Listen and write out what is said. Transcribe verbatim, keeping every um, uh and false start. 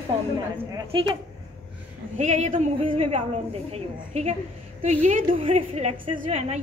Form में आ जाएगा, ठीक है, ठीक है। ये तो मूवीज में भी आप लोगों ने देखा ही होगा, ठीक है। तो ये दो रिफ्लेक्सेस जो है ना।